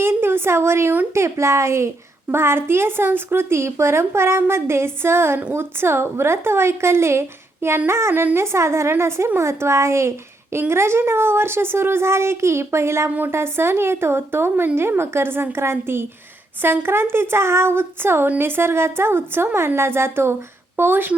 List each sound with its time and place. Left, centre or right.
0.0 s a woman's voice: right